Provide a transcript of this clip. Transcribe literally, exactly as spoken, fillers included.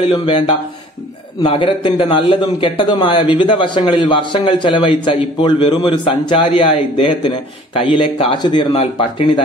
വേണ്ട, നഗരത്തിന്റെ നല്ലതും കെട്ടതുമായ വിവിധ വശങ്ങളിൽ വർഷങ്ങൾ ചെലവഴിച്ച ഇപ്പോൾ വെറുമൊരു സഞ്ചാരിയായ ഇദ്ദേഹത്തിന് കയ്യിലെ കാശ് തീർന്നാൽ പട്ടിണി.